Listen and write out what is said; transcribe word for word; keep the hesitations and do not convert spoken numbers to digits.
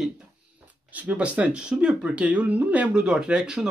Subiu bastante? Subiu, porque eu não lembro do Attraction.